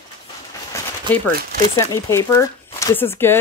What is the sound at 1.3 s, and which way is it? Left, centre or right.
Speech, right.